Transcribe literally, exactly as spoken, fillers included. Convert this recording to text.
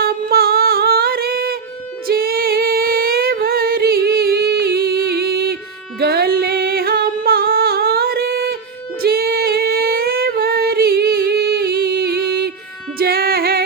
हमारे जेवरी, गले हमारे जेवरी, जय।